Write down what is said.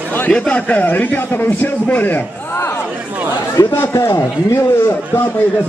Итак, ребята, вы все в сборе? Итак, милые дамы и господа.